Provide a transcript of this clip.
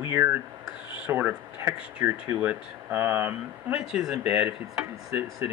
Weird sort of texture to it, which isn't bad if it's sitting.